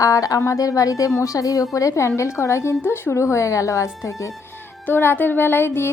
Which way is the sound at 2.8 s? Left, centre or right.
Left.